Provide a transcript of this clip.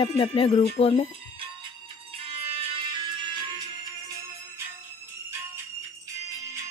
अपने अपने ग्रुपों में।